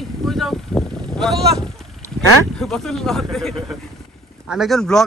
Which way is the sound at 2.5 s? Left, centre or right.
Centre.